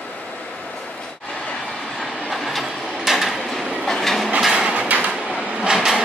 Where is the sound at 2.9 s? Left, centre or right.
Centre.